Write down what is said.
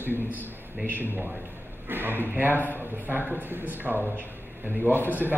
Students nationwide. On behalf of the faculty of this college and the Office of